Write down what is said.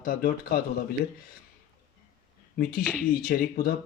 Hatta 4K da olabilir. Müthiş bir içerik. Bu da.